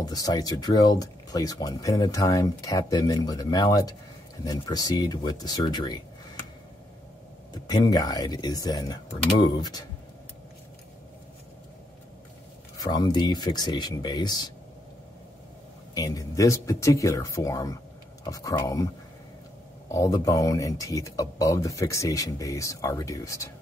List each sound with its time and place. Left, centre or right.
0.0 s speech: centre
7.5 s speech: centre
12.7 s speech: centre
15.9 s speech: centre
19.9 s speech: centre